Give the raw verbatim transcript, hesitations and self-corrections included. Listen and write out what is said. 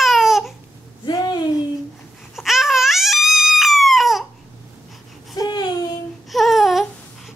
Zane. Zane.